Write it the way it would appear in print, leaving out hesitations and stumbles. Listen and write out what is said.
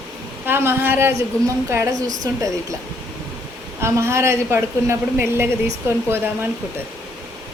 ఆ మహారాజు గుమ్మం కాడ చూస్తుంటుంది ఇట్లా. ఆ మహారాజు పడుకున్నప్పుడు మెల్లగా తీసుకొని పోదాం అనుకుంటుంది.